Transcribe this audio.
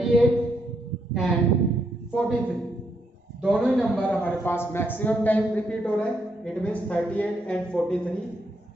38 and 43 दोनों ही number हमारे पास maximum time repeat हो रहा है। It means 38 and 43।